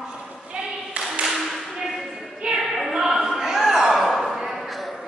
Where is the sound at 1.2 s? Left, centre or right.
Centre.